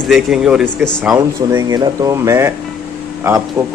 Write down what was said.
देखेंगे और इसके साउंड सुनेंगे ना, तो मैं आपको।